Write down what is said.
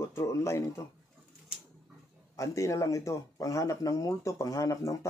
Through online ito. Anti na lang ito. Panghanap ng multo, panghanap ng tao.